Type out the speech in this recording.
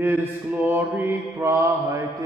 His glory bright.